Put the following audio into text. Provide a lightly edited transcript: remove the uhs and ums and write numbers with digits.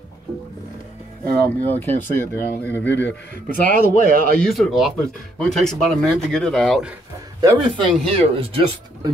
And you know, I can't see it there in the video, but it's out of the way. I used it off, but it only takes about a minute to get it out. Everything here is just in